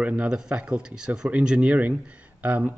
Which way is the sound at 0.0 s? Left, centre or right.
Centre.